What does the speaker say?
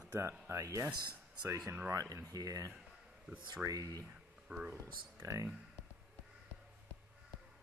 That a yes, so you can write in here the three rules, okay?